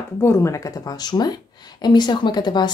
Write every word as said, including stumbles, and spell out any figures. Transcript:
Που μπορούμε να κατεβάσουμε. Εμείς έχουμε κατεβάσει.